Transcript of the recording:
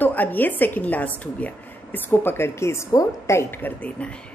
तो अब ये सेकंड लास्ट हो गया, इसको पकड़ के इसको टाइट कर देना है।